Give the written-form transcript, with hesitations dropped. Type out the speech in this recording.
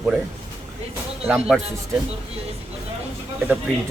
উপরে romper system, এটা print.